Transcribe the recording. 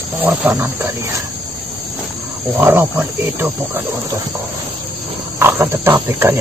Pengorbanan kalian, walaupun itu bukan untukku, akan tetapi kalian.